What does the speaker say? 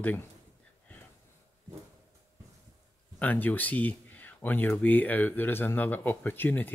And you'll see on your way out there is another opportunity.